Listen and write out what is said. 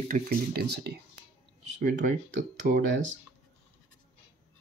Electric field intensity. So we'll write the third as.